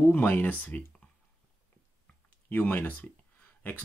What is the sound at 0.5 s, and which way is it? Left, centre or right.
Speech, left.